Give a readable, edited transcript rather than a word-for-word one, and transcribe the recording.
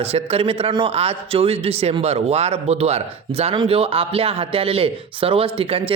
शेतकरी मित्रांनो, आज 24 डिसेंबर, वार बुधवार. जाणून घेऊ आपल्या हाती आलेले सर्वच ठिकाणचे.